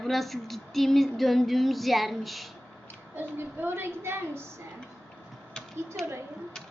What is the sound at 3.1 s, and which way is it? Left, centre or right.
Child singing, right.